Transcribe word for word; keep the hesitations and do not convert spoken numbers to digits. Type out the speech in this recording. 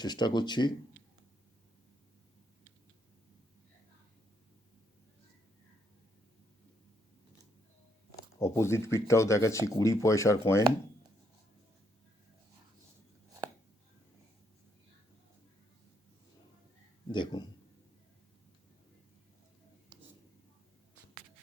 চেষ্টা করছি। অপোজিট পিঠটাও দেখাচ্ছি, কুড়ি পয়সার কয়েন। দেখুন।